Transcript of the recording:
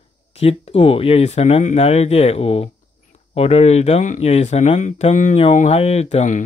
깃우, 여기서는 날개우, 오를 등, 여기서는 등용할 등.